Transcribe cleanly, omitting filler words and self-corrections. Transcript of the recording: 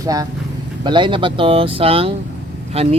Sa Balay na Bato sang.